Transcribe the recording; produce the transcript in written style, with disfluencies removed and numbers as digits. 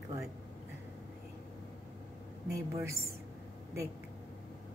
Likod. Neighbor's deck.